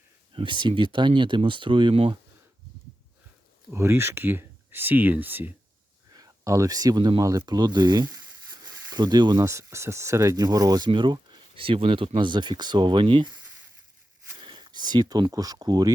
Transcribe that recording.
Всім вітання, демонструємо горішки сіянці. Але всі вони мали плоди. Плоди у нас середнього розміру. Всі вони тут у нас зафіксовані. Всі тонкошкурі.